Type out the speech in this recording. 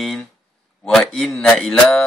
Wa inna ila.